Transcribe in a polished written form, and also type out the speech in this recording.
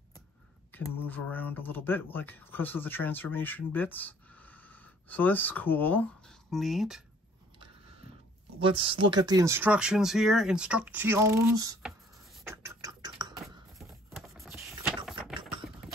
Can move around a little bit, like because of the transformation bits. So this is cool, neat. Let's look at the instructions here. Instructions.